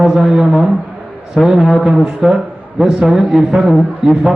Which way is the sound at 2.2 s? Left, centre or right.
Centre.